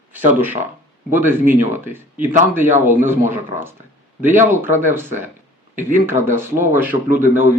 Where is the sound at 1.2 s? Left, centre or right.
Centre.